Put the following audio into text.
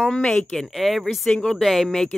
Making every single day, making.